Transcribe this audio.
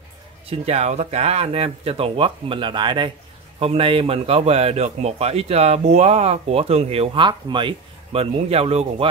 Xin chào tất cả anh em trên toàn quốc, mình là Đại đây. Hôm nay mình có về được một ít búa của thương hiệu Hart Mỹ. Mình muốn giao lưu cùng với.